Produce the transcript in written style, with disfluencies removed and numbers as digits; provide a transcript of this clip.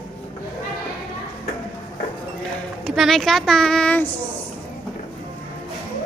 Kita naik ke atas.